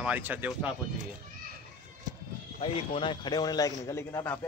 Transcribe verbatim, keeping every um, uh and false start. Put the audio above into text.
हमारी छत देखो साफ हो चुकी है भाई। ये कोना खड़े होने लायक नहीं था, लेकिन अब यहाँ पे।